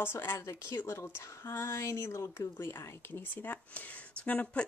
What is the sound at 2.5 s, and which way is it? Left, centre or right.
Speech, left.